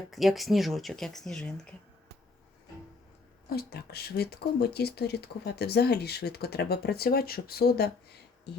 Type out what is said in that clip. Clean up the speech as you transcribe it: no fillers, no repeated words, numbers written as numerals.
Як сніжочок, як сніжинки. Ось так швидко, бо тісто рідкувате. Взагалі швидко треба працювати, щоб сода і